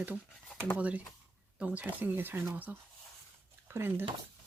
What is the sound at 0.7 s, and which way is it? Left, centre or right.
Speech, centre.